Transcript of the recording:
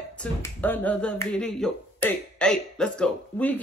To another video. Hey, hey, let's go. We